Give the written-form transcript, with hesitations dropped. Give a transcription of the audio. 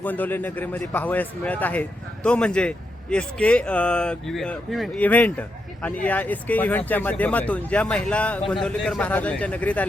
गोंदवले नगरीमध्ये पाहावयास मिळत आहे तो म्हणजे SK event. आणि या SK इव्हेंटच्या माध्यमातून ज्या महिला गोंदवलेकर महाराजांच्या नगरीत आल्या.